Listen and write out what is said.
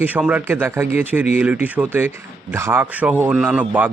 সম্রাটকে দেখা গিয়েছে রিয়েলিটি শোতে ঢাক সহ অন্যান্য।